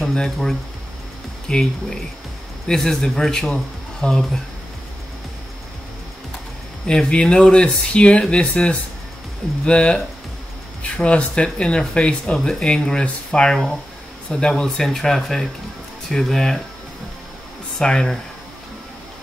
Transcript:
Network gateway. This is the virtual hub. If you notice here, this is the trusted interface of the ingress firewall. So that will send traffic to that CIDR.